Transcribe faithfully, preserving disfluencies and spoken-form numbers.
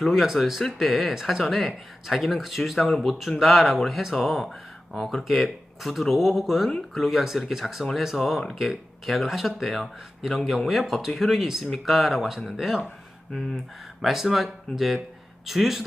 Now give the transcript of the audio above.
근로계약서를 쓸 때 사전에 자기는 그 주휴수당을 못 준다라고 해서 어 그렇게 구두로 혹은 근로계약서 이렇게 작성을 해서 이렇게 계약을 하셨대요. 이런 경우에 법적 효력이 있습니까? 라고 하셨는데요. 음, 말씀한 이제 주휴수당.